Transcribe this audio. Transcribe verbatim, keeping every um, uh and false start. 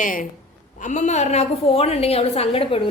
അമ്മമ്മ പറഞ്ഞ അവൾക്ക് ഫോൺ ഉണ്ടെങ്കിൽ അവള് സങ്കടപ്പെടും.